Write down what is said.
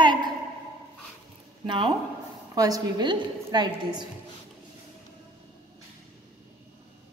Now first we will write this.